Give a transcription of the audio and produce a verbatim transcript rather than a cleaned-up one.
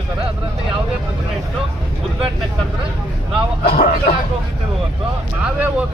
ಅದರಲ್ಲಿ ಯಾವುದೇ ಪ್ರತಿಮೆ ಇಟ್ಟು ಉದ್ಘಾಟನೆ ಕರೆದ್ರೆ ನಾವು ಅತಿಥಿಗಳಾಗಿ ಹೋಗಿದ್ದೇವೆ ಹೊರತು ನಾವೇ ಹೋಗಿ.